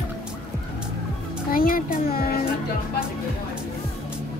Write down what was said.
Banyak teman.